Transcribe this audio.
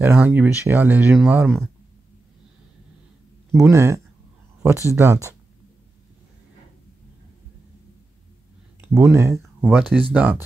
Herhangi bir şeye alerjin var mı? Bu ne? What is that? Bu ne? What is that?